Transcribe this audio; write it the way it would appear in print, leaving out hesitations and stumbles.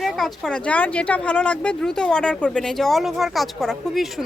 কাজ করা, যার যেটা ভালো লাগবে দ্রুত অর্ডার করবেন। এই যে অল ওভার কাজ করা, খুবই সুন্দর।